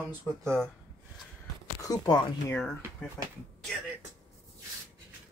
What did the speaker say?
Comes with a coupon here, if I can get it.